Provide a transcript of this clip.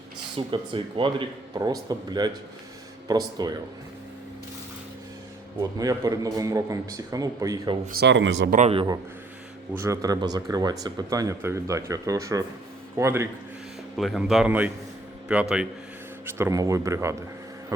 Сука, цей квадрик просто, блядь, простояв. От, ну я перед Новим роком психанув, поїхав в Сарни, забрав його. Уже треба закривати це питання та віддати його. Тому що квадрик легендарної 5-ї штурмової бригади.